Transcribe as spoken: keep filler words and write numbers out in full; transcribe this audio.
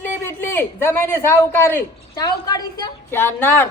બીટલી જમાઈને સાહુકારી. ચા ઉકાળી છે. ચારનાર.